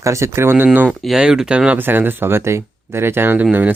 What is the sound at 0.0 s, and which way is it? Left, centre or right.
Speech, right.